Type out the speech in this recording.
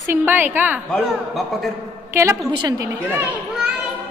Simba आहे का? बाळू, बाप्पा कर. केला भूषण तिने. केला का?